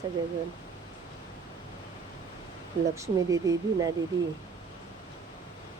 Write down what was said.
सगळेजण. लक्ष्मी दीदी, बीना दीदी.